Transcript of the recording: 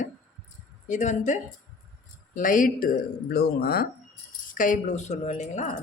இது வந்து light ப்ளூங்க, sky blue சொல்லுவோம் இல்லைங்களா?